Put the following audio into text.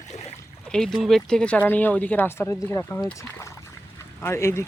এই দুই বেড থেকে চারা নিয়ে ওইদিকে রাস্তাটার দিকে রাখা হয়েছে, আর এইদিকে।